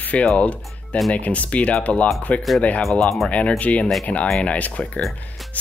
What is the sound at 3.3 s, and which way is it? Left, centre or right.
Speech, left.